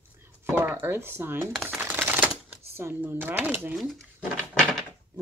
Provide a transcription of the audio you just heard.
For our earth signs, Sun, Moon, Rising.